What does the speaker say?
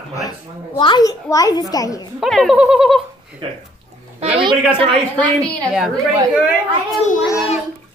Why is this guy here? Okay. Everybody got their ice cream? Yeah. Everybody good? I didn't want any.